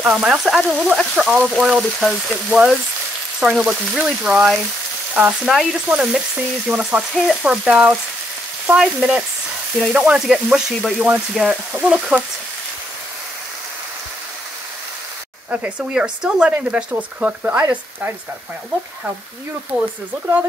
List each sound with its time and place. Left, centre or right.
0.0 s speech: centre
5.4 s frying: centre
5.9 s speech: centre
7.2 s frying: centre
9.8 s speech: centre
15.5 s speech: centre
19.7 s speech: centre